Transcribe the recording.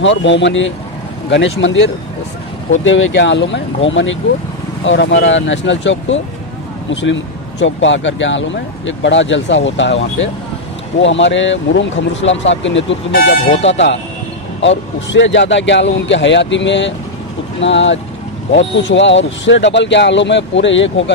और भौमनी गणेश मंदिर होते हुए क्या आलूम है भौमनी को और हमारा नेशनल चौक को मुस्लिम चौक को आकर क्या आलूम है एक बड़ा जलसा होता है वहाँ पे। वो हमारे मुरुम खमरुल इस्लाम साहब के नेतृत्व में जब होता था और उससे ज़्यादा क्या आलूम उनके हयाती में उतना बहुत कुछ हुआ और उससे डबल क्या आलूम है पूरे एक होकर।